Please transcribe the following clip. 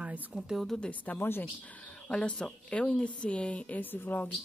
Mais conteúdo desse, tá bom, gente? Olha só, eu iniciei esse vlog.